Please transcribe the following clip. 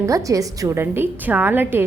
చేసి చూడండి, చాలా.